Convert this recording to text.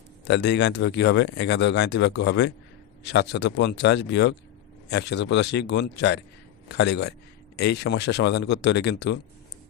তাহলে দেখি গাণিতিক বাক্য কী হবে। এখানে গাণিতিক বাক্য হবে 750 বিয়োগ 185 গুণ 4 খালি ঘর। এই সমস্যার সমাধান করতে হলে কিন্তু